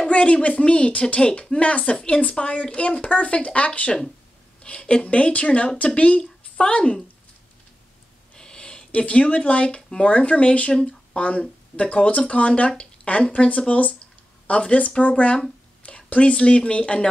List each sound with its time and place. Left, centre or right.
0.1 s speech: left
8.4 s a sound: left
9.0 s speech: left